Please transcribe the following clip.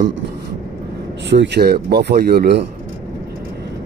Söke, Bafa Gölü.